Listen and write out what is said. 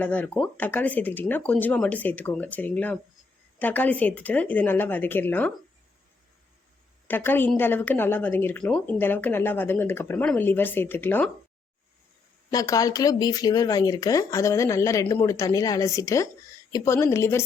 தான் இருக்கும். தக்காளி சேர்த்துக்கிட்டிங்கன்னா கொஞ்சமாக மட்டும் சேர்த்துக்கோங்க, சரிங்களா? தக்காளி சேர்த்துட்டு இதை நல்லா வதக்கிடலாம். தக்காளி இந்த அளவுக்கு நல்லா வதங்கியிருக்கணும். இந்த அளவுக்கு நல்லா வதங்கினதுக்கப்புறமா நம்ம லிவர் சேர்த்துக்கலாம். நான் 1/4 kilo beef liver வாங்கியிருக்கேன். அதை வந்து நல்லா 2-3 தண்ணியில் அலசிட்டு இப்போ வந்து அந்த லிவர்